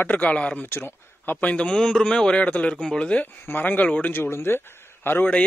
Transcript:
காலம் ஆரம்பிச்சிடும். அப்போ இந்த மூன்றுமே ஒரே இடத்துல இருக்கும் பொழுது மரங்கள் ஒடிஞ்சு விழுந்து அறுவடையே.